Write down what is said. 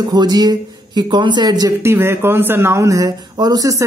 खोजिए कि कौन सा एडजेक्टिव है, कौन सा नाउन है, और उसे।